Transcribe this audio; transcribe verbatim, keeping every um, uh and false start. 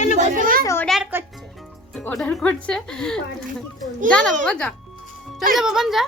বসে বসে অর্ডার করছে। অর্ডার করছে। যা না বাবা, যা, চল যা বাবান, যা।